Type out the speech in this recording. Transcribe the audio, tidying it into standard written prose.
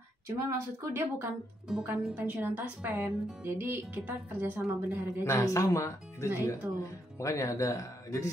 Cuman maksudku dia bukan pensiunan Taspen. Jadi kita kerja sama bendahara gaji. Nah, sama itu Nah, juga. itu. Makanya ada, jadi.